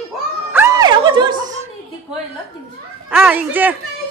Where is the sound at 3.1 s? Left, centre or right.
Centre.